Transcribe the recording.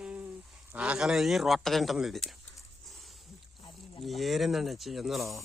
ఆకలి అయ్యి రొట్ట తింటుంది ఇది. ఏరిందండి ఇందులో.